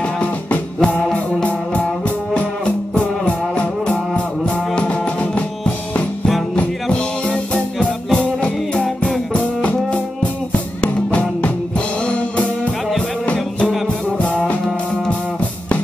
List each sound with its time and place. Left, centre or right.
0.2 s music: left
2.9 s music: centre
6.5 s music: centre
10.8 s music: left
13.8 s music: centre